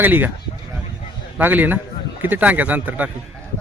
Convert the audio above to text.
लागली का? लागली ना? किती टांग्याचं अंतर टाकलं?